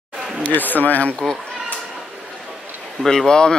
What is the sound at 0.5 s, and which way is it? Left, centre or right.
Speech, left.